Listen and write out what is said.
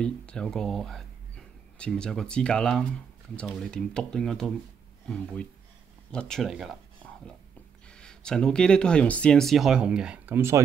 有個前面就有個支架啦，咁就你點篤應該都唔會甩出嚟㗎啦。係啦，成套機咧都係用 CNC 開孔嘅，咁所以。